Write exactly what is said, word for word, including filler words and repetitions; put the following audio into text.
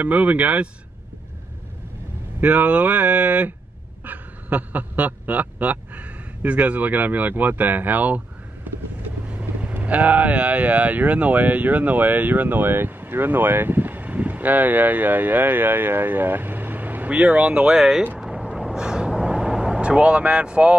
Moving, guys. Get out of the way. These guys are looking at me like, what the hell? Yeah, yeah, yeah. You're in the way. You're in the way. You're in the way. You're in the way. Yeah, yeah, yeah, yeah, yeah, yeah, yeah. We are on the way to Wallaman Falls.